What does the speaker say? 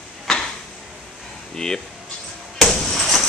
Yep.